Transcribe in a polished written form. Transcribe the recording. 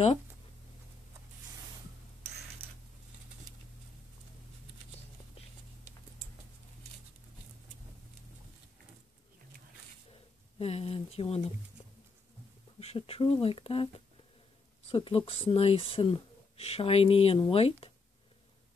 Up. And you want to push it through like that so it looks nice and shiny and white.